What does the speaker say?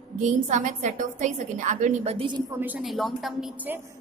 Gain સામે જ set of થઈ શકે ને આગળની બધી જ ઇન્ફોર્મેશન એ લોંગ ટર્મની જ છે.